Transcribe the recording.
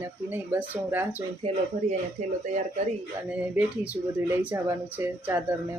નક્કી નહીં. બસ હું રાહ જોઈને થેલો ભરી, અહીંયા થેલો તૈયાર કરી અને બેઠી છું. બધું લઈ જવાનું છે, ચાદરને.